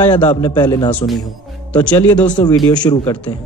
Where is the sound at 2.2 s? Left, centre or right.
Centre.